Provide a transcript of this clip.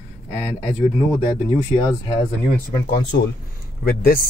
And as you would know that the new Ciaz has a new instrument console with this.